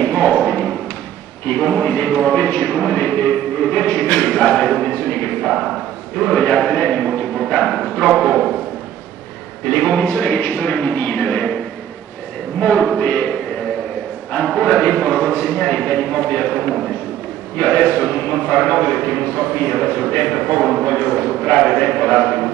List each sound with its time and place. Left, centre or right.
0.0 s a sound: left
1.5 s a man's voice: left
7.1 s speech: centre
9.7 s a man's voice: left
12.5 s a man's voice: left
13.0 s music: left
14.3 s a sound: centre
17.6 s a man's voice: left